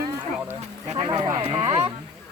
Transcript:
แล้วใครรอน้ำฝน